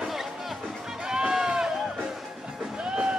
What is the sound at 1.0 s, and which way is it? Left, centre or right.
Music, right.